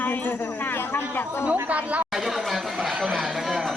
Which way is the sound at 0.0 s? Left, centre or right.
Left.